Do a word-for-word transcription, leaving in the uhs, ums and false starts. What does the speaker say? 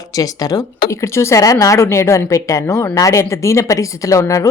చేస్తారు. ఇక్కడ చూసారా, నాడు నేడు అని పెట్టాను. నాడు ఎంత దీన పరిస్థితిలో ఉన్నారు.